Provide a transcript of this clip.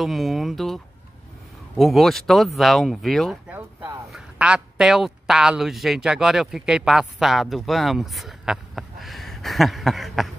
Mundo, o gostosão, viu? Até o talo. Até o talo, gente. Agora eu fiquei passado. Vamos.